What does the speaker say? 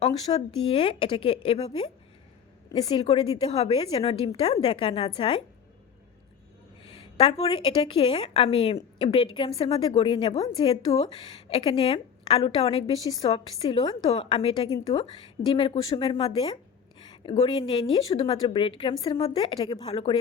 অংশ দিয়ে এটাকে এভাবে সিল করে দিতে হবে যেন ডিমটা দেখা না যায়। তারপরে এটাকে আমি ব্রেড ক্রামসের মধ্যে গড়িয়ে নেব। যেহেতু এখানে আলুটা অনেক বেশি সফট ছিল, তো আমি এটা কিন্তু ডিমের কুসুমের মধ্যে গড়িয়ে নেইনি, শুধুমাত্র ব্রেড ক্রামসের মধ্যে এটাকে ভালো করে।